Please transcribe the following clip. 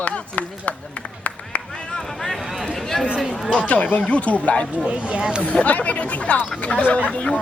มีชื่อมีสั่นกัน พวกเจ้าไปเบิ่ง YouTube หลายพูด ไปดู TikTok.